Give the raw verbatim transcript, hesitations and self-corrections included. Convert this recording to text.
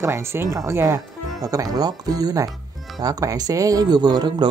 Các bạn xé nhỏ ra rồi các bạn lót phía dưới này. Đó, các bạn xé giấy vừa vừa thôi cũng được.